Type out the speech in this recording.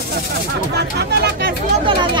Cantando la canción de la.